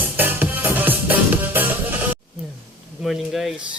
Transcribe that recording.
Good morning, guys.